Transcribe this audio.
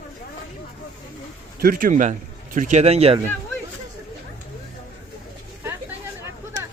Türk'üm ben. Türkiye'den geldim.